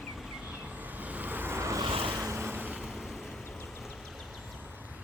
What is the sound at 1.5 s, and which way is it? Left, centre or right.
Vehicle, right.